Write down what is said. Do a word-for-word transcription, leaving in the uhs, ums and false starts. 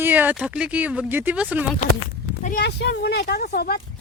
थकली की घेती बसून मग खाली. तरी आज शंभू नाही का गं सोबत?